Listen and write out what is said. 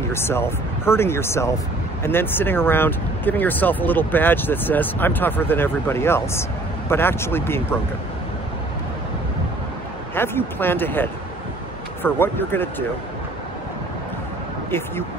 Yourself, hurting yourself, and then sitting around giving yourself a little badge that says, I'm tougher than everybody else, but actually being broken? Have you planned ahead for what you're going to do if you